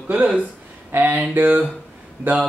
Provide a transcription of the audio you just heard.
Colors, and the